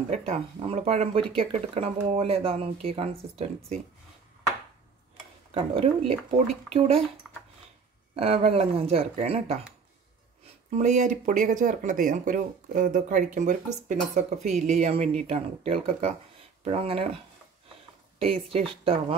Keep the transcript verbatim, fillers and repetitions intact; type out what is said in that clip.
കേട്ടോ. നമ്മൾ പഴംപൊരിക്കൊക്കെ എടുക്കണ പോലെ ഇതാ നോക്കി കൺസിസ്റ്റൻസി കണ്ടോ. ഒരു പൊടിക്കൂടെ വെള്ളം ഞാൻ ചേർക്കുകയാണ് കേട്ടോ. നമ്മൾ ഈ അരിപ്പൊടിയൊക്കെ ചേർക്കണതേ നമുക്കൊരു ഇത് കഴിക്കുമ്പോൾ ഒരു ക്രിസ്പിനെസ്സൊക്കെ ഫീൽ ചെയ്യാൻ വേണ്ടിയിട്ടാണ്. കുട്ടികൾക്കൊക്കെ എപ്പോഴും അങ്ങനെ ടേസ്റ്റ് ഇഷ്ടമാവാം.